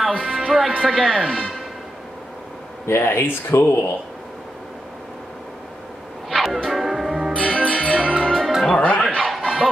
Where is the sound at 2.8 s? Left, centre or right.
Left.